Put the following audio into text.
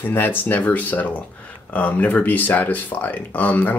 And that's never settle, never be satisfied. I don't